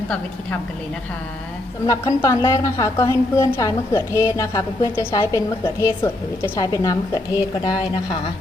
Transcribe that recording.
ตอนวิธีทำกันเลยนะคะสำหรับขั้นตอนแรกนะคะ ก็ให้เพื่อนใช้มะเขือเทศนะคะ เพื่อนๆจะใช้เป็นมะเขือเทศสดหรือจะใช้เป็นน้ำมะเขือเทศก็ได้นะคะ